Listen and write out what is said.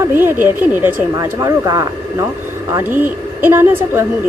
ဘေးအန္တရာယ်ဖြစ်နေတဲ့ချိန်မှာကျမတို့ကနော်ဒီအင်တာနက်ဆက်သွယ်မှုတွေ။